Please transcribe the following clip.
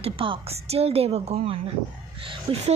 The box till they were gone. We